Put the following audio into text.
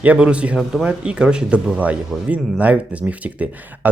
Я беру свій гранатомет і, коротше, добиваю його. Він навіть не зміг втікти.